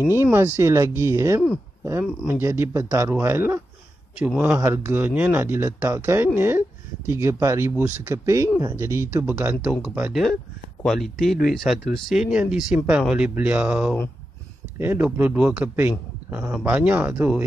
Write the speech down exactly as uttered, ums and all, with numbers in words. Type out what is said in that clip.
Ini masih lagi eh, eh, menjadi pertaruhan lah. Cuma harganya nak diletakkan eh, tiga empat ribu sekeping. Ha, jadi itu bergantung kepada kualiti duit satu sen yang disimpan oleh beliau. Eh, dua puluh dua keping. Ha, banyak tu.